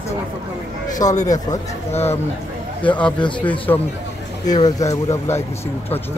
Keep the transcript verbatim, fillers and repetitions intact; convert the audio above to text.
Solid effort. Um, there are obviously some areas I would have liked to see touched.